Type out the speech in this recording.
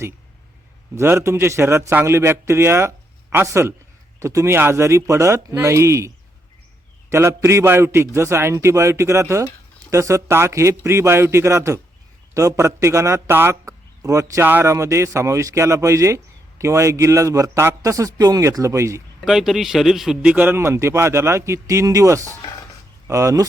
जर तुमच्या शरीरात चांगले बॅक्टेरिया असल तर तुम्ही आजारी पडत नाही. त्याला प्रीबायोटिक, जसं अँटीबायोटिक राहतं तसं ताक हे प्रीबायोटिक राहतं. तर प्रत्येकानं ताक रोजच्या आहारामध्ये समावेश केला पाहिजे किंवा एक गिल्लासभर ताक तसंच पिऊन घेतलं पाहिजे. काहीतरी शरीर शुद्धीकरण म्हणते पहा त्याला, की 3 दिवस. नुसतं.